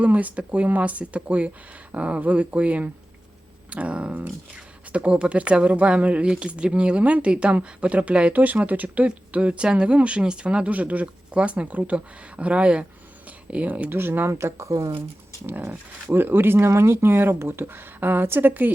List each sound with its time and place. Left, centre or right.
0.0 s speech: right
3.7 s a sound: right
4.5 s speech: right
8.3 s speech: right
9.0 s speech: right
13.9 s speech: right
16.1 s speech: right